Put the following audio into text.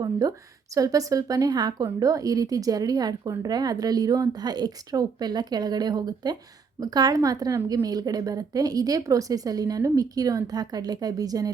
ಸ್ವಲ್ಪ ಸ್ವಲ್ಪನೇ ಹಾಕ್ಕೊಂಡು ಈ ರೀತಿ ಜರಡಿ ಆಡಿಕೊಂಡ್ರೆ ಅದರಲ್ಲಿರುವಂತಹ ಎಕ್ಸ್ಟ್ರಾ ಉಪ್ಪೆಲ್ಲ ಕೆಳಗಡೆ ಹೋಗುತ್ತೆ, ಕಾಳು ಮಾತ್ರ ನಮಗೆ ಮೇಲ್ಗಡೆ ಬರುತ್ತೆ. ಇದೇ ಪ್ರೋಸೆಸ್ಸಲ್ಲಿ ನಾನು ಮಿಕ್ಕಿರುವಂತಹ ಕಡಲೆಕಾಯಿ ಬೀಜನೆಲ್ಲ.